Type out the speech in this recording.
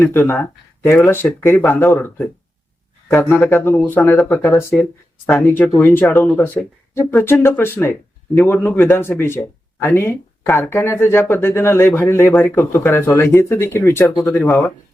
येतो ना, त्यावेळेला शेतकरी बांधावर रडतोय. कर्नाटकातून ऊस आणायचा प्रकार असेल, स्थानिकच्या टोळींची अडवणूक असेल, जे प्रचंड प्रश्न आहेत. निवडणूक विधानसभेची आहे आणि कारखान्याचं ज्या पद्धतीनं लय भारी लय भारी कर्तृत्व करायचं चालू आहे, हेच देखील विचार कुठेतरी व्हावा.